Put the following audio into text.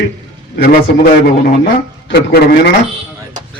ಎಲ್ಲ ಸಮುದಾಯ ಭವನವನ್ನ ಕಟ್ಕೊಡೋಣ. ಏನಣ್ಣ?